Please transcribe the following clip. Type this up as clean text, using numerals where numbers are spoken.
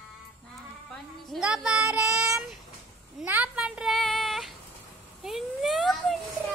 இங்க பாரு, என்ன பண்ற? என்ன பண்ற?